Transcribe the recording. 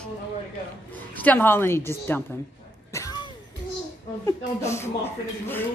I don't know where to go. Just down the hall and you just dump him. Don't dump him off in his room.